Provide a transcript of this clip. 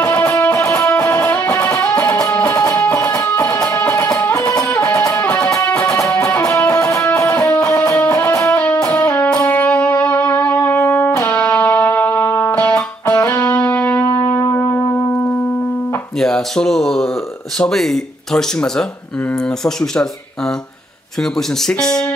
या सोलो सबै थर्ड स्ट्रिङमा छ। First we start finger position 6।